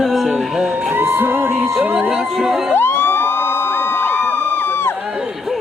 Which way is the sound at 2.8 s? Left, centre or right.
Left.